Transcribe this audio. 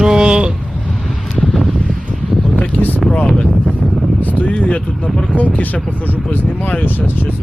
Що отакі справи. Стою я тут на парковці, ще похожу, познімаю, ще щось.